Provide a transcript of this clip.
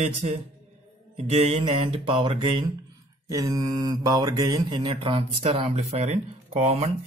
Gain and power gain in a transistor amplifier in common.